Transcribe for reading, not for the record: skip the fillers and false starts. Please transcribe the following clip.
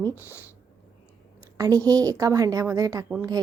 आणि हे एका भांड्यामध्ये टाकून घ्यायचं.